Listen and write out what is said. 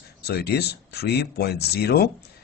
So it is 3.0.